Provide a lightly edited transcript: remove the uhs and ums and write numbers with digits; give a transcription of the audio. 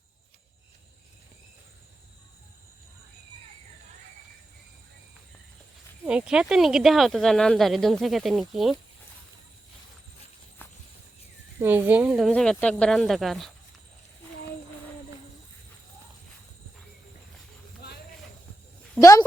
এই খেতে নাকি দেখা হতো জানা আন্ধারে দুমসে খেতে নাকি। এই যে দুমসে খেতে একবার অন্ধকার। দম।